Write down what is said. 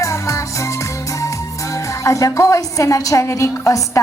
А для когось це навчальний рік останній.